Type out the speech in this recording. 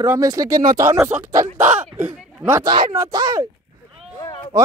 रमेशले के नचाउन सक्छ नि त, नचाए नचाए।